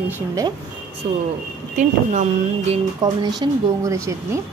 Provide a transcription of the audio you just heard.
ఉండే. సో తింటున్నాం. దీని కాంబినేషన్ గోంగూర చట్నీ.